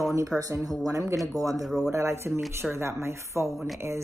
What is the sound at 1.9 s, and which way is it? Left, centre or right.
A woman's voice, right.